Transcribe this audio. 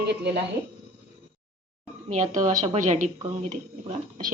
घेतलेलं आहे. मी आता अशा भज्या डीप करून घेते. बघा, असे.